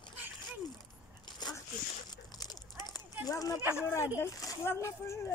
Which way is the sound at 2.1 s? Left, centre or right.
Left.